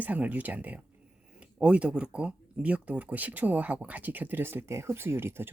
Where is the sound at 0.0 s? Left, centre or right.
Right.